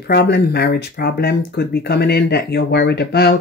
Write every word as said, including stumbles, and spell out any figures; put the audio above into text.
Problem, marriage problem could be coming in that you're worried about.